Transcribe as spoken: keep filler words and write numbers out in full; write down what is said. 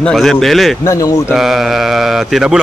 Baza ebele. Nani yango? Te, nabola.